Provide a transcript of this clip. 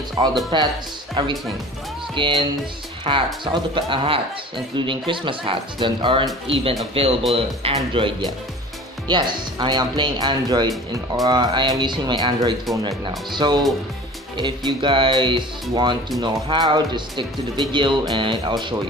All the pets, everything. Skins, hats, all the hats, including Christmas hats that aren't even available on Android yet. Yes, I am playing Android and I am using my Android phone right now. So if you guys want to know how, just stick to the video and I'll show you.